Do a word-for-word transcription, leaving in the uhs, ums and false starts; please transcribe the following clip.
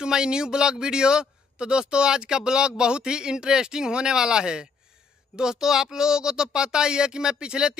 to my new blog video. तो दोस्तों आज का ब्लॉग बहुत ही इंटरेस्टिंग होने वाला है। दोस्तों आप लोगों को तो पता ही है कि मैं पिछले।